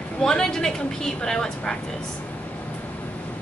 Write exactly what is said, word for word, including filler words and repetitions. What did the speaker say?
One I didn't compete, but I went to practice.